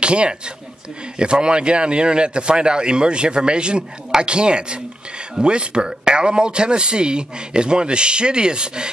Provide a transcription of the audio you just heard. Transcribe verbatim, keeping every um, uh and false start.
Can't. If I want to get on the internet to find out emergency information, I can't. Whisper, Alamo, Tennessee is one of the shittiest.